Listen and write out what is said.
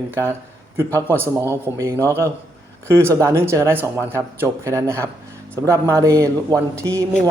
การหยุดพักผ่อนสมองของผมเองเนาะก็คือสัปดาห์นึงเจอได้ 2 วันครับ จบแค่นั้นนะครับสำหรับมาเลวันที่เมื่อ